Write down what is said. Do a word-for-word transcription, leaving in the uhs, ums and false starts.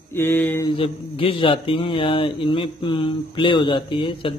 ये जब घिस जाती हैं या इनमें प्ले हो जाती है, चल।